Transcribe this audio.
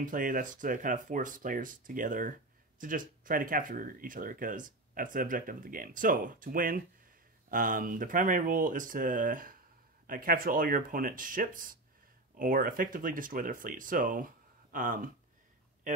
Gameplay that's to kind of force players together to just try to capture each other, because that's the objective of the game. So, to win, the primary rule is to capture all your opponent's ships or effectively destroy their fleet. So,